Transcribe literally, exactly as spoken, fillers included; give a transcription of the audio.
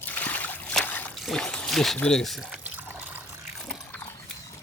বেশি বেড়ে গেছে।